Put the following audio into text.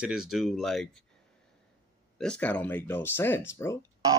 To this dude like, this guy don't make no sense, bro.